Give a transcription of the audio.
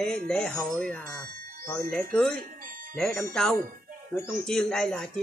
Lễ hội là hội lễ cưới, lễ đâm trâu. Nói chung chiêng đây là chiêng.